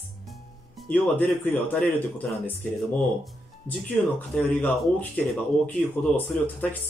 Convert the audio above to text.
要は出る杭は打たれるということなんですけれども、需給の偏りが大きければ大きいほど、それを叩き